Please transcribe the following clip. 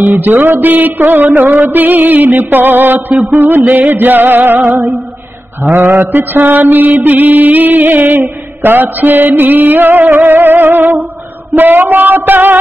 যদি কোনো দিন পথ ভুলে যাই, হাত ছানি দিয়ে কাছে নিও মমতা।